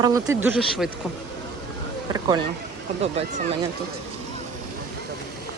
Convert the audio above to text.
Пролетить дуже швидко. Прикольно. Подобається мені тут.